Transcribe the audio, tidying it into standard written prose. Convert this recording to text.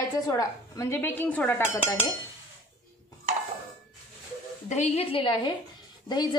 खायचा सोडा म्हणजे baking soda टाकत आहे. दही घेतलेलं आहे. दही.